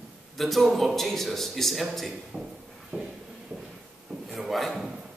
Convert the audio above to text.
The tomb of Jesus is empty. You know why?